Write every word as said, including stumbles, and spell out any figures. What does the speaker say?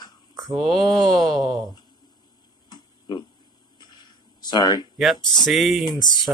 Cool. Ooh. Sorry. Yep, scene.